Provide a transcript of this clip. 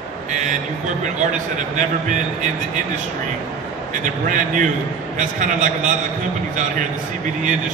And you work with artists that have never been in the industry and they're brand new. That's kind of like a lot of the companies out here in the CBD industry.